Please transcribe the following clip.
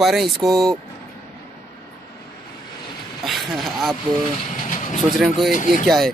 पा रहे हैं इसको, आप सोच रहे हैं कि ये क्या है।